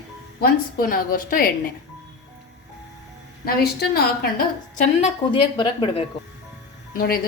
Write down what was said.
1 spoon ಆಗುವಷ್ಟು ಎಣ್ಣೆ. ನಾವು ಇಷ್ಟನ್ನು ಹಾಕೊಂಡು ಚೆನ್ನಾಗಿ ಕುದಿಯೋಕೆ ಬರೋಕ್ಕೆ ಬಿಡಬೇಕು. ನೋಡಿ, ಇದು.